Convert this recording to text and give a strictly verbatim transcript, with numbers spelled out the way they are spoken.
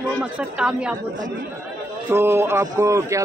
वो मकसद कामयाब होता है। तो आपको क्या?